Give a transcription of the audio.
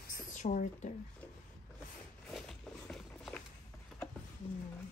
Shorter. Ayan.